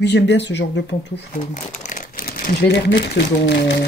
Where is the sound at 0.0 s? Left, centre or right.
Left.